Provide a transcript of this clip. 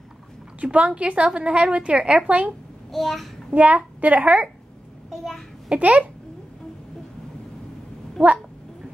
Did you bonk yourself in the head with your airplane? Yeah. Yeah? Did it hurt? Yeah. It did? What?